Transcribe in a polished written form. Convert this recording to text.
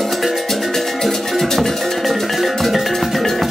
(no speech)